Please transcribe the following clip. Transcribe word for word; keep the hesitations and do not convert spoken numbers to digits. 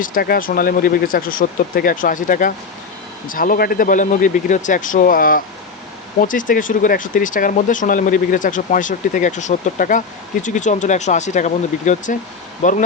টাকা, সোনালী মুরগি বিক্রি হচ্ছে একশো সত্তর থেকে একশো আশি টাকা। ঝালকাঠিতে ব্রয়লার মুরগি বিক্রি হচ্ছে একশো পঁচিশ থেকে শুরু করে একশো তিরিশ টাকার মধ্যে, সোনালী মুরগি বিক্রি হচ্ছে একশো পঁয়ষট্টি থেকে একশো সত্তর টাকা, কিছু কিছু অঞ্চলে একশো আশি টাকা পর্যন্ত বিক্রি হচ্ছে। বরগুনা।